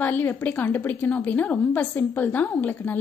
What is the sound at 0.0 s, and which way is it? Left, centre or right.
A woman's voice, left.